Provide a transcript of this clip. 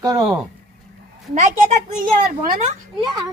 કરો. ના કેતા કોઈ લે માર ભણાનો.